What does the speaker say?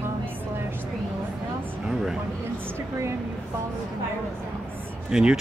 /The Millet House. All right. On Instagram, you follow The Millet House. And you.